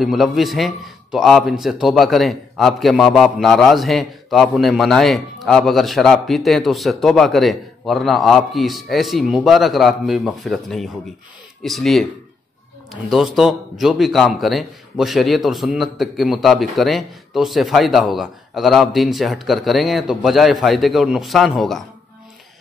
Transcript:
मुलव्विस हैं तो आप इनसे तौबा करें। आपके माँ बाप नाराज़ हैं तो आप उन्हें मनाएं। आप अगर शराब पीते हैं तो उससे तौबा करें, वरना आपकी इस ऐसी मुबारक रात में भी मग़फ़िरत नहीं होगी। इसलिए दोस्तों, जो भी काम करें वो शरीयत और सुन्नत के मुताबिक करें तो उससे फ़ायदा होगा। अगर आप दीन से हटकर करेंगे तो बजाय फ़ायदे के और नुकसान होगा।